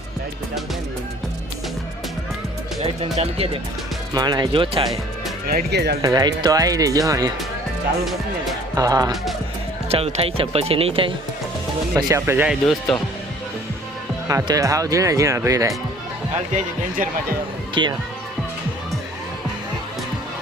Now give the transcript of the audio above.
Ride તો ચાલુ થાય ને? રાઈડ તને ચાલુ ક્યાં દે? માણા જોછા હે. રાઈડ ક્યાં ચાલુ? રાઈટ તો આવી રહી જો અહીંયા. ચાલુ નથી ને? હા, ચાલુ થાય છે, પછી નહીં થાય. પછી આપણે જાય દોસ્તો. હા, તો હાવ ઝીણા ઝીણા ભેરાય. હાલ ત્યાં ડેન્જરમાં જાય. ક્યાં?